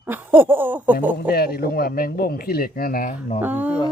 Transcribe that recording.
โอ้โห แมงบ้งแด้ตี้ลุงว่าแมงบ้งขี้เหล็กนั่นนะ หนอนผีเสื้อ